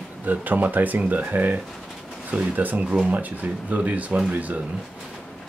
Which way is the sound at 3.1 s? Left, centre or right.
Right.